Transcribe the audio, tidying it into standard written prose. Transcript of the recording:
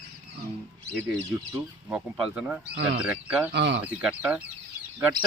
ఇది జుట్టు, ముఖం పలచన, పెద్ద రెక్క, మంచి గట్ట. గట్ట.